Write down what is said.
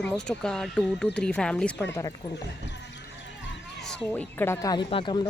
Almost ఒక 2 to 3 families పడతారు అనుకుంటా. సో ఇక్కడ కాణిపాకంలో.